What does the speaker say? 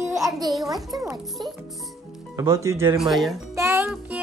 And do you want to watch it? About you, Jeremiah? Thank you.